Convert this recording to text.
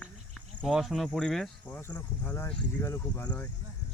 পড়াশোনার পরিবেশ? পড়াশোনা খুব ভালো হয়, ফিজিক্যালও খুব ভালো হয়।